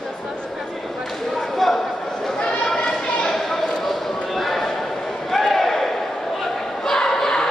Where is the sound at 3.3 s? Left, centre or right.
Centre.